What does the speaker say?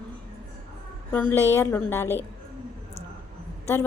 రెండు లేయర్లు ఉండాలి. తర్వాత.